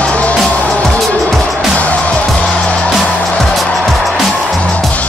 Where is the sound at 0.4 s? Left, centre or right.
Centre.